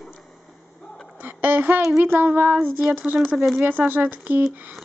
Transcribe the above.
Hej, witam was. Dzisiaj otworzymy sobie dwie saszetki.